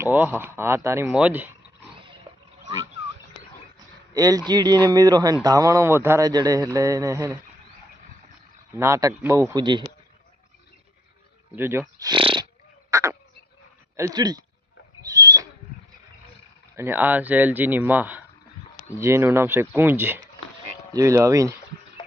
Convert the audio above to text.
ઓહો, હા તારી મોજ. એલચીડીને મિત્રો હે ને ધાવણો વધારે જડે એટલે એને હે ને નાટક બહુ ખૂજી છે. જોજો એલચીડી. અને આ છે એલચીની માં, જેનું નામ છે કુંજ. જોઈ લો આવીને.